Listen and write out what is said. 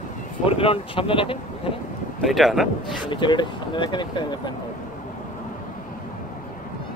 Foreground সামনে রাখেন এখানে। এটা না? নিচের এটা সামনে রাখেন, একটা প্যান করেন।